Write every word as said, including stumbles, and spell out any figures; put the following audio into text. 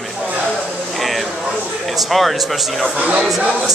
And it's hard, especially, you know, from a